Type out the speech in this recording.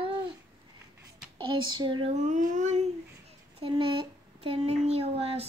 20، 28.